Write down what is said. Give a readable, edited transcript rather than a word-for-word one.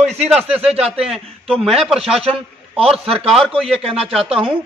इसी रास्ते से जाते हैं। तो मैं प्रशासन और सरकार को ये कहना चाहता हूं।